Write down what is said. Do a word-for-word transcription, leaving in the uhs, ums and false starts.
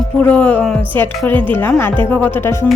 পুরো সেট করে দিলাম। আর দেখো কতটা সুন্দর।